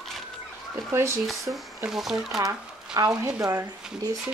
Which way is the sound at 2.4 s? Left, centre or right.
Right.